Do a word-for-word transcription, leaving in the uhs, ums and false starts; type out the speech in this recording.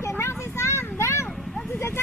Gendang sisan, ndang.